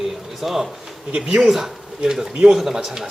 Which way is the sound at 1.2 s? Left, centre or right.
Centre.